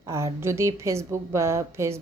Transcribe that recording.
আর যদি ফেসবুক বা।